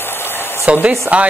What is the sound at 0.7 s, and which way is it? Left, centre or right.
Speech, right.